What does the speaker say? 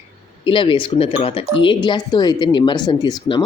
ఇలా వేసుకున్న తర్వాత ఏ గ్లాస్తో అయితే నిమ్మరసం తీసుకున్నామో